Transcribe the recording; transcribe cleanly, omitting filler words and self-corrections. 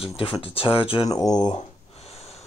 Using different detergent or